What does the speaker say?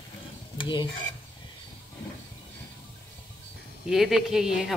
ये देखिए, ये।